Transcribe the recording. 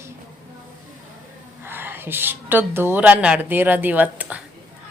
ಇಷ್ಟು ದೂರ ನಡೆದಿರೋದು ಇವತ್ತು.